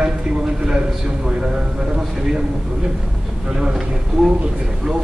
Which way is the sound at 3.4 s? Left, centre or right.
Centre.